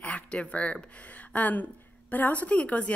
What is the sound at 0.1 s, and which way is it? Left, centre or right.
A woman's voice, left.